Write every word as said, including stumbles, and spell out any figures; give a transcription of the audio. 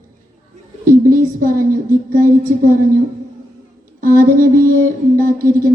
ഇബ്ലീസ് പറഞ്ഞു, ധിക്കരിച്ച് പറഞ്ഞു, ആദം നബിയെ ഉണ്ടാക്കിയിരിക്കുന്ന.